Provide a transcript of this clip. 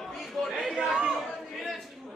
Výborne.